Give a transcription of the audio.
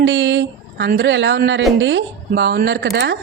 అండి, అందరూ ఎలా ఉన్నారండి? బాగున్నారు కదా?